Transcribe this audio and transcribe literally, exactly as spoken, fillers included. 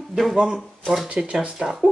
Drugą porcję ciasta.